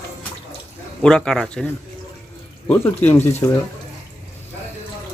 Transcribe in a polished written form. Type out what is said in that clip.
ওরা কারা চেনেন? ও তো টিএমসি ছেলেরা।